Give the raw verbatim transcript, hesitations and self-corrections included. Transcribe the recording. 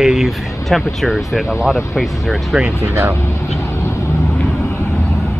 Temperatures that a lot of places are experiencing now.